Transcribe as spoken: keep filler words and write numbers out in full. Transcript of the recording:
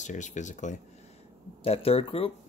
Stairs physically. That third group,